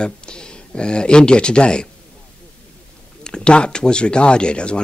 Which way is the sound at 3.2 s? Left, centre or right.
Centre.